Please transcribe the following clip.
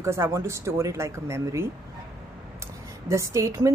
Because I want to store it like a memory. The statement.